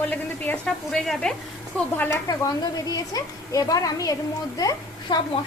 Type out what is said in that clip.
করলে কিন্তু পেঁয়াজটা পুড়ে যাবে। খুব ভালো একটা গন্ধ বেরিয়েছে। এবার আমি এর মধ্যে সব